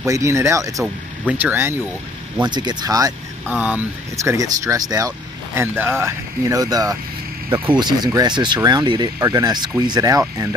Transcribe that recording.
Waiting it out. It's a winter annual. Once it gets hot, it's going to get stressed out, and you know, the cool season grasses surrounding it are going to squeeze it out, and